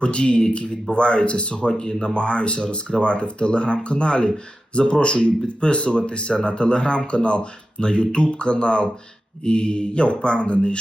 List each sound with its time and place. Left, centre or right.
0.0 s speech: left
1.8 s speech: left
2.1 s speech: left